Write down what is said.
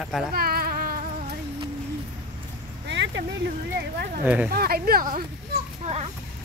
ไปละ บาย มันน่าจะไม่รู้เลยว่าเรา เออ ไปเหรอ